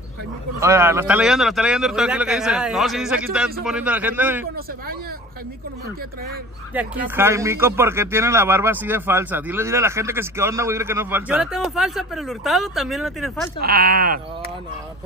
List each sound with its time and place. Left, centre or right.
0.6 s speech: centre
6.7 s speech: centre
13.6 s speech: right